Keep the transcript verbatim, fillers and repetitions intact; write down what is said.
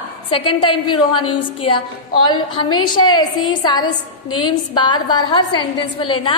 Second time भी Rohan use किया। और हमेशा ऐसे ही सारे नेम्स बार बार हर सेंटेंस में लेना।